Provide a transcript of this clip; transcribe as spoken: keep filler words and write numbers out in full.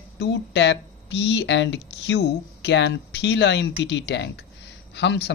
Two tap P and Q can fill a empty tank. हम।